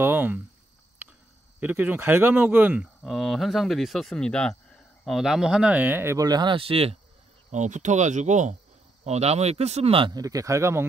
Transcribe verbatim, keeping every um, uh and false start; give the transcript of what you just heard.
이렇게 좀 갉아먹은 어, 현상들이 있었습니다. 어, 나무 하나에 애벌레 하나씩 어, 붙어가지고 어, 나무의 끝순만 이렇게 갉아먹는.